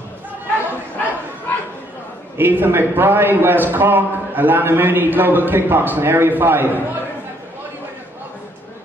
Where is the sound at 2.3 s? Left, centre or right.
Right.